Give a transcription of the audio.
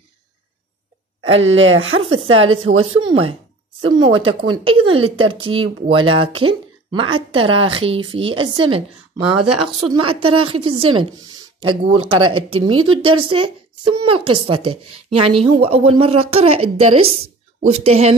الحرف الثالث هو ثم، ثم وتكون أيضا للترتيب ولكن مع التراخي في الزمن. ماذا أقصد مع التراخي في الزمن؟ أقول قرأ التلميذ الدرس ثم القصة، يعني هو أول مرة قرأ الدرس وافتهم.